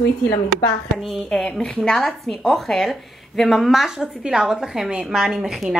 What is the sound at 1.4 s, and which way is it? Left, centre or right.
A woman's voice, centre.